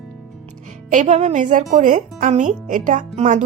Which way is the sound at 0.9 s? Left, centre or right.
Right.